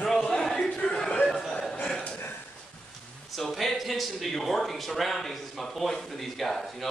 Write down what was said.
Draw that? You drew it. So pay attention to your working surroundings is my point for these guys. You know.